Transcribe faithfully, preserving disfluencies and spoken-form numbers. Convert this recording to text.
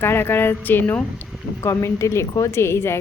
কারা কারা চেনো কমেন্টে লেখো যে এই জায়গা।